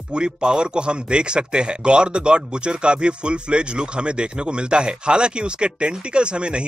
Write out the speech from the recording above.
पूरी पावर को हम देख सकते हैं। Ghor the God butcher का भी full fledge look हमें देखने को मिलता है, हालांकि उसके टेंटिकल्स हमें नहीं